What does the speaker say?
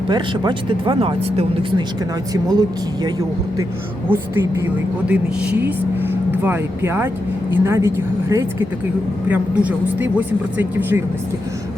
Перше, бачите, 12 у них знижки на ці молокія йогурти. Густий білий 1,6, 2,5 і навіть грецький такий прям дуже густий, 8% жирності.